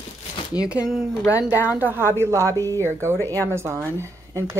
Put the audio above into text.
You can run down to Hobby Lobby or go to Amazon and pick